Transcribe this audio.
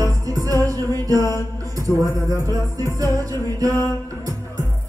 Plastic surgery done, to another plastic surgery done.